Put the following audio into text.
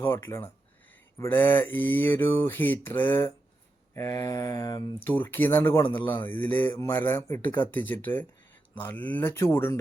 ഹോട്ടലാണ്. ഇവിടെ ഈ ഒരു ഹീറ്റർ തുർക്കിയിൽ നിന്നാണ് കൊണ്ടുവന്നുള്ളതാണ്. ഇതിൽ മരം ഇട്ട് കത്തിച്ചിട്ട് നല്ല ചൂടുണ്ട്.